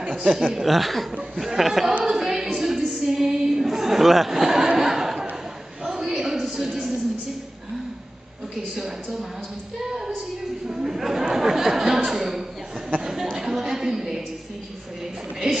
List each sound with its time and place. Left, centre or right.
0.0 s speech: centre
2.0 s music: centre
3.1 s chuckle: centre
5.9 s a sound: centre
10.7 s a man's voice: centre
13.0 s a sound: centre
15.4 s speech: centre